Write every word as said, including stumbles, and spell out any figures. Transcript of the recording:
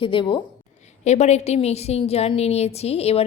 দেব। এবার একটি mixing jar নিয়ে নিয়েছি। এবার।